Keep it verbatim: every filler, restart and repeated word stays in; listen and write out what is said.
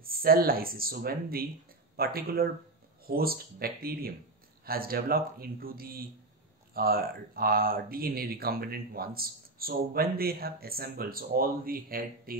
Cell lysis. So when the particular host bacterium has developed into the uh, uh, D N A recombinant ones, so when they have assembled, so all the head, tail,